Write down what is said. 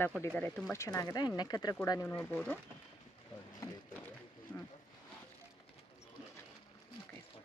ಕೊಟ್ಟಿದ್ದಾರೆ, ತುಂಬ ಚೆನ್ನಾಗಿದೆ. ನೆಕ್ ಹತ್ರ ಕೂಡ ನೀವು ನೋಡ್ಬೋದು. ಓಕೆ.